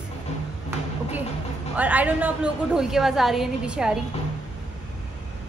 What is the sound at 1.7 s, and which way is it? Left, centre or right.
A woman's voice, centre.